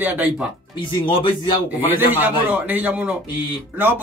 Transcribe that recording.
Diaper. Ici ng'ombe ici cia gũkũ bara cia Nĩ hinya Maathai. mũno, nĩ hinya mũno. No.